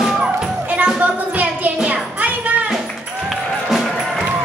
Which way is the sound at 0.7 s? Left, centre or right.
Right.